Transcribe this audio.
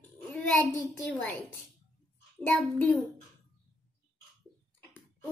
Vegetables. W.